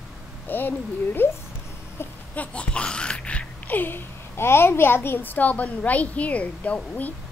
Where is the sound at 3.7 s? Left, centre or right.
Left.